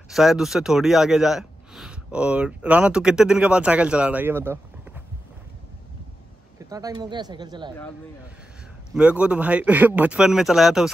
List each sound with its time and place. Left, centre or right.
0.1 s speech: centre
6.7 s speech: centre
8.9 s speech: centre